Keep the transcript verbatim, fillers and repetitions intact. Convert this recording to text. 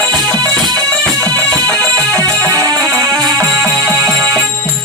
(no speech)